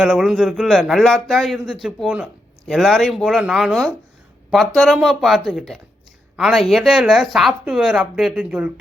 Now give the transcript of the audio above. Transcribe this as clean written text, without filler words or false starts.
விழுந்துருக்குல்ல, நல்லா தான் இருந்துச்சு ஃபோனு. எல்லாரையும் போல் நானும் பத்திரமா பார்த்துக்கிட்டேன். ஆனால் இடையில சாஃப்ட்வேர் அப்டேட்டுன்னு சொல்லிட்டு.